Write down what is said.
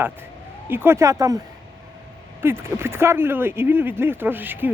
І котятам підкармлювали, і він від них трошечки.